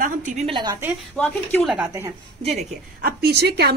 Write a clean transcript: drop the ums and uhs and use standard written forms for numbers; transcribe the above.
हम टीवी में लगाते हैं वो आखिर क्यों लगाते हैं। ये देखिए, अब पीछे कैमरा।